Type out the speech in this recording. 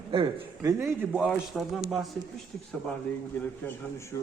Evet ve neydi bu ağaçlardan bahsetmiştik sabahleyin gelirken, hani şu.